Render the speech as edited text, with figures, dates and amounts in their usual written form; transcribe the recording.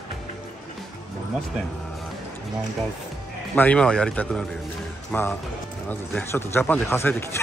思いましたよ。なんかまあ今はやりたくなるよね。まあまずね、ちょっとジャパンで稼いできて。